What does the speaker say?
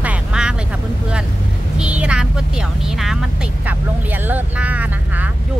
แตกมากเลยค่ะเพื่อนๆ ที่ร้านก๋วยเตี๋ยวนี้นะ มันติดกับโรงเรียนเลิศล่านะคะ อยู่